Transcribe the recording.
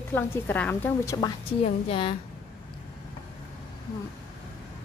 ថ្លឹងជាក្រាមអញ្ចឹងវាច្បាស់ជាងចា។